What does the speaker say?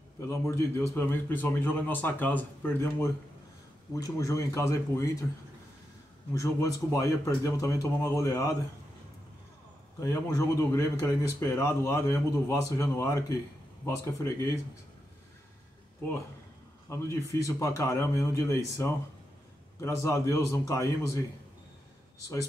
Pelo amor de Deus, pelo menos principalmente jogando em nossa casa. Perdemos o último jogo em casa aí pro Inter. Um jogo antes com o Bahia, perdemos também, tomamos uma goleada. Ganhamos um jogo do Grêmio, que era inesperado lá, ganhamos do Vasco Januário, que o Vasco é freguês. Mas pô, ano difícil pra caramba, ano de eleição. Graças a Deus não caímos e só